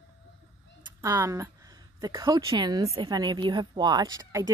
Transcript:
The Cochins, if any of you have watched, I did